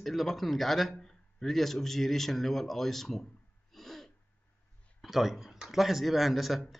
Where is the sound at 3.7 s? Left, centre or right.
Centre.